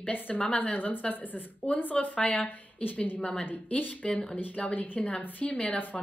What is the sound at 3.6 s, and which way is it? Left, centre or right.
A woman's voice, left.